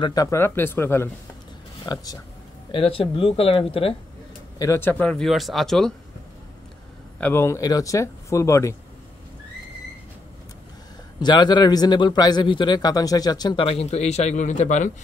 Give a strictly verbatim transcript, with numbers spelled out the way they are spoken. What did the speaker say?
অর্ডারটা আপনারা প্লেস করে ফেলেন। আচ্ছা, এটা হচ্ছে ব্লু কালারের ভিতরে, এটা হচ্ছে আপনার ভিউয়ার্স আঁচল এবং এটা হচ্ছে ফুল বডি। যারা যারা রিজনেবল প্রাইসের ভিতরে কাতান শাড়ি চাচ্ছেন তারা কিন্তু এই শাড়িগুলো নিতে পারেন।